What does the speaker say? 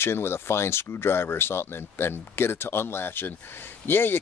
in with a fine screwdriver or something and get it to unlatch. And yeah, you